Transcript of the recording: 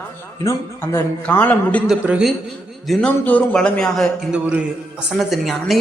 இன்னும் அந்த காலம் முடிந்த பிறகு தினம்தோறும் வளமையாக இந்த ஒரு வசனத்தை நீங்கள்.